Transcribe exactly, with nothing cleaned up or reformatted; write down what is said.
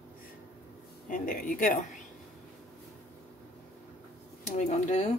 And there you go. What we're gonna do